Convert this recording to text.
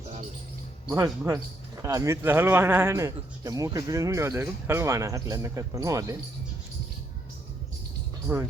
બસ બસ, આ મિત્ર હલવાના હે ને તે મુઠ્ઠી ભીડી શું લેવા દે? હલવાના એટલે નકર તો ન દે.